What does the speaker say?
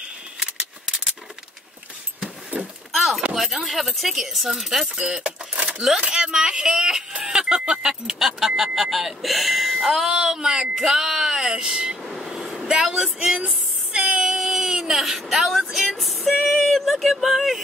Oh, well, I don't have a ticket, so that's good. Look at my hair. Oh my God. Oh my gosh. That was insane. That was insane. Look at my